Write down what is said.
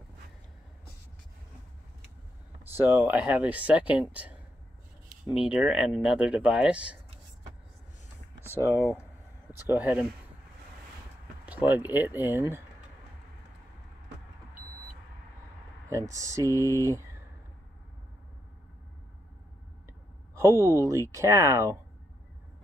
So I have a second meter and another device. So let's go ahead and plug it in and see. Holy cow!